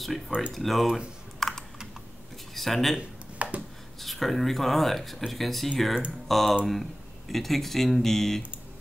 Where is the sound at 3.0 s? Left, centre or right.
Right.